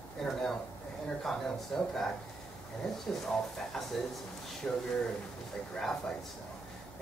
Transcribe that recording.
Intercontinental snowpack, and it's just all facets and sugar and it's like graphite snow.